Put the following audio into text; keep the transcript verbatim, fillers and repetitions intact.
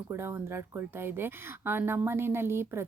ಕೂಡ ಒಂದ್ರಾಡ್ಕೊಳ್ತಾ ಇದ್ದೆ. ನಮ್ಮ ಮನೆಯಲ್ಲಿ ಪ್ರತಿ.